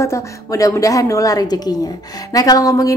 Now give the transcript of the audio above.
Tuh, mudah-mudahan nular rezekinya. Nah, kalau ngomongin